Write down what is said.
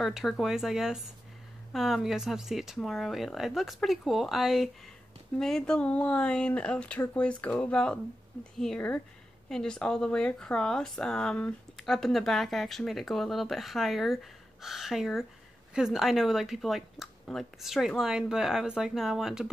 Or turquoise, I guess. You guys will have to see it tomorrow. It looks pretty cool. I made the line of turquoise go about here and just all the way across. Up in the back, I actually made it go a little bit higher, because I know like people like straight line, but I was like, no, I want it to